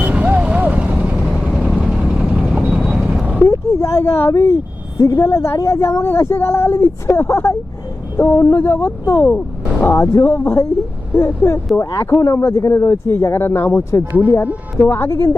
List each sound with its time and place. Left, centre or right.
0.0 s vehicle: centre
1.2 s vehicle: centre
3.5 s a sound: left
4.9 s speech: left